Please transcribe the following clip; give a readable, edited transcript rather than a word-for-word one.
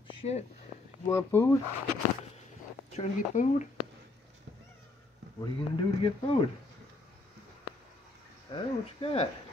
Shit. You want food? Trying to get food? What are you gonna do to get food? Huh? What you got?